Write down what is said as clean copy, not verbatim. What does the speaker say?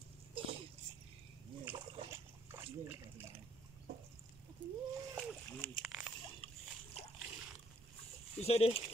ຢູ່ໃສເດ?